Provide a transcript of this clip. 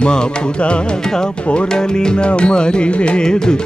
మాపుదాకా పొరలిన మరి లేదు.